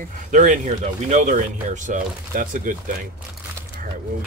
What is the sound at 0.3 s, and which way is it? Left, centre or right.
Speech, right.